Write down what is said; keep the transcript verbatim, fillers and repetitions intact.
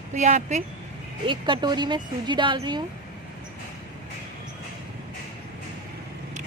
तो यहाँ पे एक कटोरी में सूजी डाल रही हूँ।